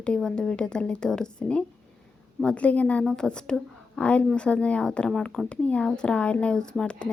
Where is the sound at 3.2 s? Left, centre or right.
Centre.